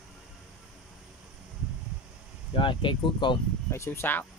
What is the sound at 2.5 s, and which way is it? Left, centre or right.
Speech, left.